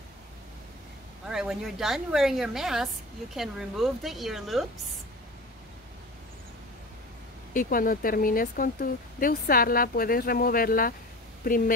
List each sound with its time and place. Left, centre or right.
1.2 s a woman's voice: centre
7.5 s speech: left